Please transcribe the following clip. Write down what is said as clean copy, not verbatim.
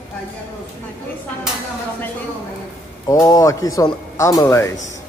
Allá los fritos. Aquí son los Oh, aquí son omelettes.